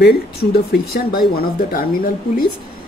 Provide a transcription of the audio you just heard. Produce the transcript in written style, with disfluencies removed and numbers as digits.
Through the friction by one of the terminal pulleys.